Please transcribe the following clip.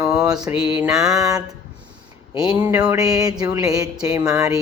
શ્રીનાથ, હિંડોળે ઝૂલે છે મારી.